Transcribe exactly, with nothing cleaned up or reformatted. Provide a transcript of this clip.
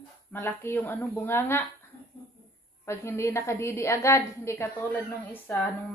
Malaki yung ano, bunganga. Pag hindi nakadidi agad, hindi katulad nung isa, nung